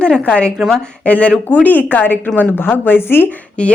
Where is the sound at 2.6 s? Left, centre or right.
Left.